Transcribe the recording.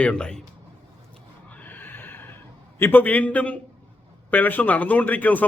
ഉണ്ടായി. ഇപ്പോൾ വീണ്ടും ഇലക്ഷൻ നടന്നുകൊണ്ടിരിക്കുന്ന.